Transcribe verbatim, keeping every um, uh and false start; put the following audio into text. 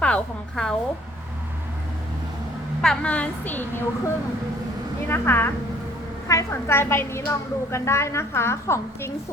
ป๋าของเขา ประมาณ สี่ นิ้วครึ่ง นี่นะคะ ใครสนใจใบนี้ลองดูกันได้นะคะ ของจริง